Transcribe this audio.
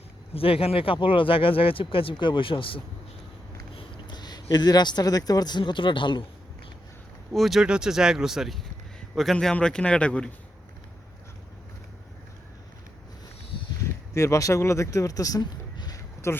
যে এখানে কাপড় জায়গায় জায়গায় চিপকা চিপকা বসে আছে। এই যে রাস্তাটা দেখতে পারতেছেন কতটা ঢালু, ওই যে ওইটা হচ্ছে জায়া গ্রোসারি, ওইখান থেকে আমরা কেনাকাটা করি। এর বাসাগুলো দেখতে পারতেছেন কতটা।